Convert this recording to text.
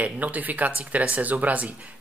Notifikací, které se zobrazí.